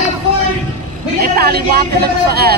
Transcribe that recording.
They probably walking looking for us.